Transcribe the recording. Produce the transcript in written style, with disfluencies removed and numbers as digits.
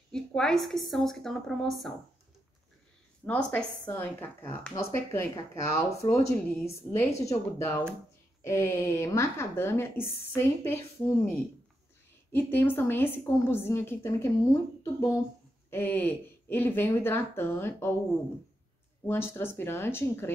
E quais que são os que estão na promoção? Noz pecan e cacau, flor de lis, leite de algodão, macadâmia e sem perfume. E temos também esse combozinho aqui também que é muito bom. Ele vem o hidratante, o antitranspirante em creme.